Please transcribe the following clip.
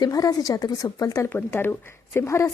సింహరాశి జాతకులు సుఫలితాలు పొందుతారు. సింహరాశి.